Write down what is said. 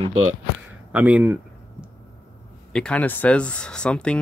But I mean, it kind of says something.